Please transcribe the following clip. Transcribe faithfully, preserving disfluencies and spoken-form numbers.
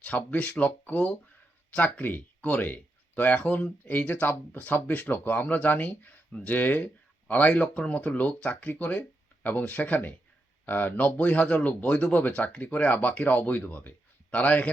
ছাব্বিশ লক্ষ চাকরি করে। তো এখন এই যে ছাব্বিশ লক্ষ, আমরা জানি যে আড়াই লক্ষের মতো লোক চাকরি করে এবং সেখানে নব্বই হাজার লোক বৈধভাবে চাকরি করে আর বাকিরা অবৈধভাবে। তারা এখানে।